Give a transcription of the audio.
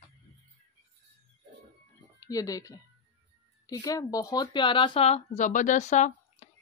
ये देख लें, ठीक है, बहुत प्यारा सा ज़बरदस्त सा।